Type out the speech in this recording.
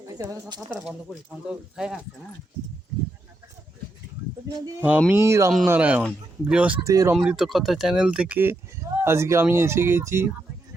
আমি রামনারায়ণ, গৃহস্থের অমৃতকথা চ্যানেল থেকে আজকে আমি এসে গেছি।